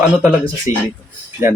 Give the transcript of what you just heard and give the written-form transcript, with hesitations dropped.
Ano talaga sa sili? Yan.